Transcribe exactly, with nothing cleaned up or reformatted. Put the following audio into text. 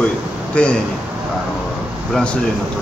丁寧にあのフランス人の。